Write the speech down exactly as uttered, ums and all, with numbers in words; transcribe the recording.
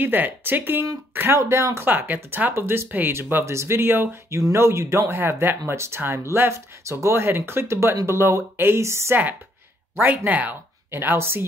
That ticking countdown clock at the top of this page above this video, you know you don't have that much time left. So go ahead and click the button below ASAP right now, and I'll see you.